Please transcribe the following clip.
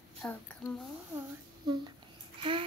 Oh, come on.